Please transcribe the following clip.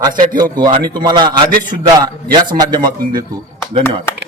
आशा ठेवतो आणि तुम्हाला आदेश सुद्धा याच माध्यमातून देतो. धन्यवाद.